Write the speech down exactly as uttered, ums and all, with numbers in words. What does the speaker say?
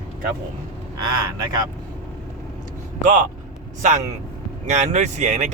ครับผมอ่านะครับ ก็สั่งงานด้วยเสียงใน